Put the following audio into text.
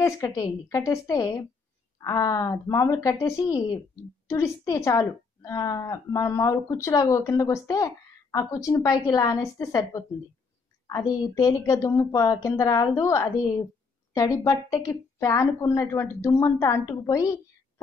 కట్టేయండి. కట్టేస్తే మామూలు కట్టేసి తుడిస్తే చాలు. మన మామూలు కుచ్చులాగా కిందకు వస్తే ఆ కుచ్చుని పైకి ఇలా అనేస్తే సరిపోతుంది. అది తేలిగ్గా దుమ్ము కింద రాలదు. అది తడి బట్టకి ఫ్యాన్కు ఉన్నటువంటి దుమ్మంతా అంటుకుపోయి.